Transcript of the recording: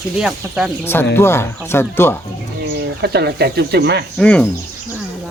สิเรียกว่าซั่น สั่นตัวสั่นตัว เออเขาจะละแจกจึมๆมา อืม มา